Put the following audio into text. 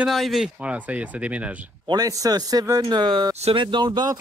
Bien arrivé. Voilà, ça y est, ça déménage. On laisse Seven se mettre dans le bain.